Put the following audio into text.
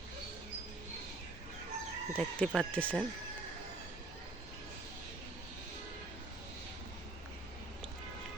দেখতে পাচ্তেছেন।